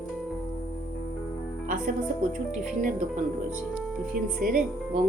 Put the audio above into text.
আশেপাশে প্রচুর টিফিনের দোকান রয়েছে। টিফিন সেরে।